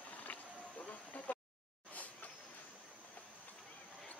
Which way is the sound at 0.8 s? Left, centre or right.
Left.